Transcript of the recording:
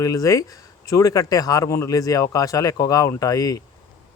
Release అయ్యి చూడి కట్టే హార్మోన్ రిలీజ్ అయ్యే అవకాశాలు ఎక్కువగా ఉంటాయి.